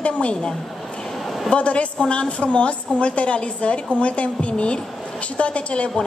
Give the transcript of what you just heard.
De mâine. Vă doresc un an frumos, cu multe realizări, cu multe împliniri și toate cele bune.